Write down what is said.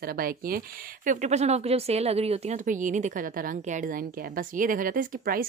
तरह बाय किए हैं। 50% ऑफ की जब सेल लग रही होती है ना तो फिर ये नहीं देखा जाता रंग क्या है, डिज़ाइन क्या है, बस ये देखा जाता है इसकी प्राइस।